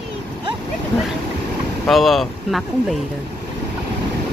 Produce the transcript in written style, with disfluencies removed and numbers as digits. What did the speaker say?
Falou. Macumbeira.